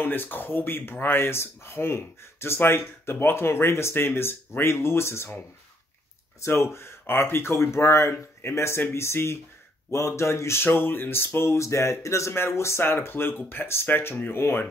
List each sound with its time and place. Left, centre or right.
0.0 s speech: left
6.4 s speech: left